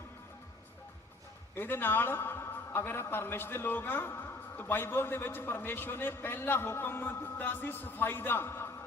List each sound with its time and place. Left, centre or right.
1.5 s a man's voice: left